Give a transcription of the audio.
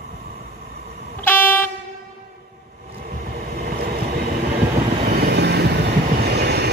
(no speech)